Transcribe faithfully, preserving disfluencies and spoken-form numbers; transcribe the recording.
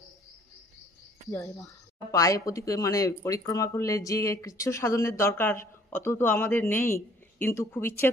জয় মা। পায়ে প্রতি মানে পরিক্রমা করলে যে কৃচ্ছ সাধনের দরকার, অত তো আমাদের নেই, কিন্তু খুব ইচ্ছে।